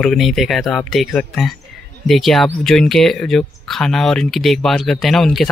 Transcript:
मुर्ग नहीं देखा है तो आप देख सकते हैं। देखिए आप जो इनके जो खाना और इनकी देखभाल करते हैं ना, उनके।